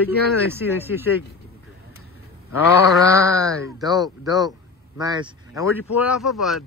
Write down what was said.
Shaking on it? Let me see it shake. All right, dope, dope, nice. And where'd you pull it off of?